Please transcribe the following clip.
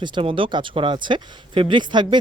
পিসটার মধ্যেও কাজ করা আছে, ফেব্রিক্স থাকবে।